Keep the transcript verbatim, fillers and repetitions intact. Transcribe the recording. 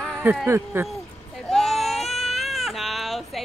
Say bye. No, say.